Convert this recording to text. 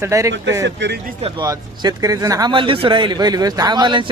Direct. शेतकरी दिसतात बुवा आज. शेतकरीचं आम्हाला दिसू राहिली पहिली गोष्ट आम्हाला.